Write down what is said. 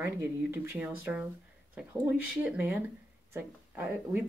Trying to get a YouTube channel started. It's like, holy shit, man. It's like, we